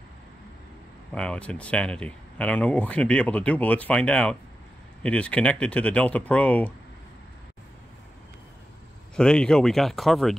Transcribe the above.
Wow, it's insanity. I don't know what we're going to be able to do, but let's find out. It is connected to the DeltaPro. So there you go. We got coverage.